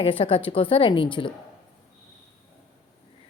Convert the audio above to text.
Extra ఖర్చు కోసం 2 ఇంచులు.